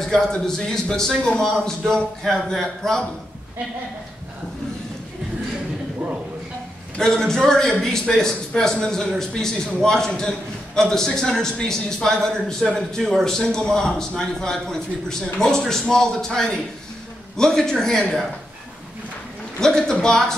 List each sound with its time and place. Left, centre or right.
0.1 s a man's voice: centre
7.0 s a man's voice: centre
19.6 s a man's voice: centre